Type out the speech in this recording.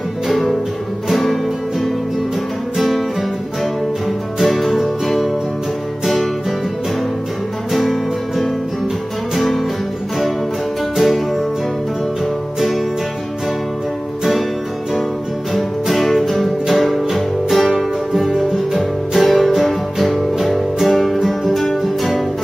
(no speech)